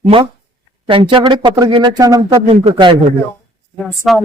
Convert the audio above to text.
मग त्यांच्याकडे पत्र गेल्याच्या नंतर नेमकं काय घडलं? असं.